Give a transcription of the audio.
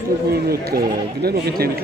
قلنا له غير.